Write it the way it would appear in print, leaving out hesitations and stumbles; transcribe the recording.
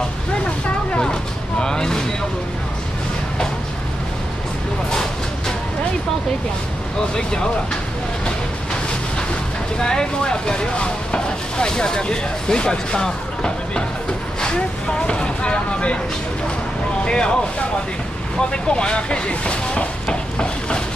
来。我要一包水饺。哦，水饺啦。现在那个后壁了后，水饺一包。这样啊卖。对啊，好，等我者，我先讲完啊，客气。